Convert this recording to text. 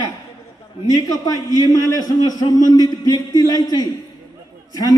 नेकपा एमालेसँग सम्बन्धित व्यक्तिलाई चाहिँ।